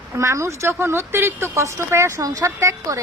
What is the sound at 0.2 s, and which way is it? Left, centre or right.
Speech, right.